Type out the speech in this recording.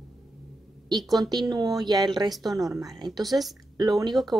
Y continúo ya el resto normal. Entonces lo único que